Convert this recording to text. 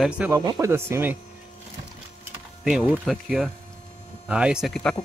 Deve ser lá alguma coisa assim, hein? Tem outro aqui, ó. Ah, esse aqui tá com